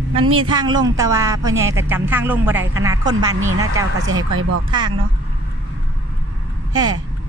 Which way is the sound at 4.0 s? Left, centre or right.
Right.